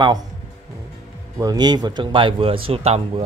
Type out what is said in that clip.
Màu vừa nghi vừa trưng bày vừa sưu tầm vừa.